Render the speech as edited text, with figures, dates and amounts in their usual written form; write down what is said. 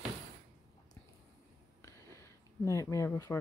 Nightmare Before